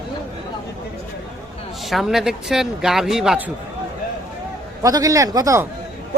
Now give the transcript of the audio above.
সামনে দেখছেন গাভী বাছুর। কত কিনলেন? কত?